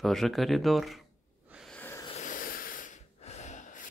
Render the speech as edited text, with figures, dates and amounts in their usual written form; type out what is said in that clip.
Тоже коридор.